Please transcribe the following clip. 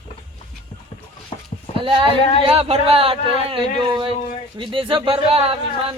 અલ્યા, ઇન્ડિયા ફરવા ટ્રેન જોવે, વિદેશ ફરવા વિમાન.